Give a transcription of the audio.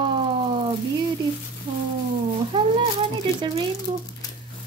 Oh, beautiful. Hello, honey, there's a rainbow.